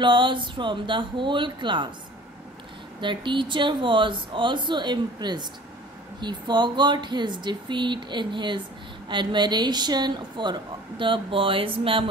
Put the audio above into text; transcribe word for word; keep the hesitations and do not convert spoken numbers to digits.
Applause from the whole class. The teacher was also impressed. He forgot his defeat in his admiration for the boy's memory.